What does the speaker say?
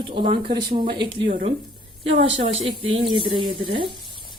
Olan karışımımı ekliyorum. Yavaş yavaş ekleyin, yedire yedire.